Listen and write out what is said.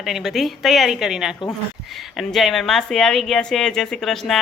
માટેની બધી તૈયારી કરી નાખું. અને જય મારી માસી આવી ગયા છે. જય શ્રી કૃષ્ણ.